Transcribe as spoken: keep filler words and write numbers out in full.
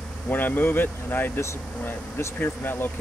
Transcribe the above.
When I move it and I dis when I disappear from that location,